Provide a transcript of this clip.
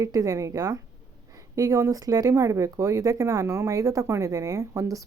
ಇಟ್ಟಿದ್ದೇನೆ. ಈಗ ಒಂದು ಸ್ಲರಿ ಮಾಡಬೇಕು. ಇದಕ್ಕೆ ನಾನು ಮೈದಾ ತಗೊಂಡಿದ್ದೇನೆ, ಒಂದು.